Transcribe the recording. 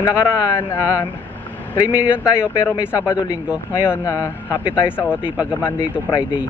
Nakaraan, 3 million tayo pero may Sabado Linggo. Ngayon, happy tayo sa OT pag Monday to Friday.